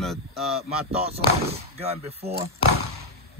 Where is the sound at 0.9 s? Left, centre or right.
Centre.